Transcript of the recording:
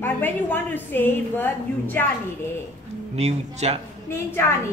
But when you want to say verb မြူကျနေတယ် မြူကျ နှင်းကျနေ။